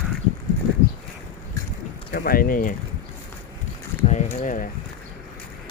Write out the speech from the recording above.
ก็ไปนี่ไง ไปเขาเรียกอะไร